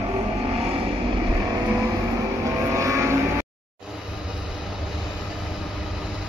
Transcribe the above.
(no speech)